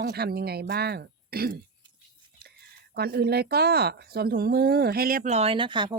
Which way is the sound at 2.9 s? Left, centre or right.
Right.